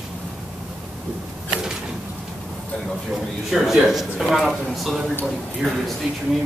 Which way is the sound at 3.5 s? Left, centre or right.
Centre.